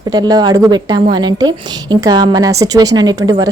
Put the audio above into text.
హాస్పిటల్లో అడుగు పెట్టాము అని అంటే ఇంకా మన సిచ్యువేషన్ అనేటువంటి.